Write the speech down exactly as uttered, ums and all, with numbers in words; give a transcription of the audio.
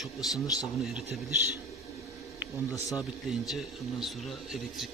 Çok ısınırsa bunu eritebilir. Onu da sabitleyince ondan sonra elektrik.